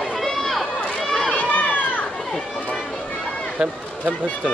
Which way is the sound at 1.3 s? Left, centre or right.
Left.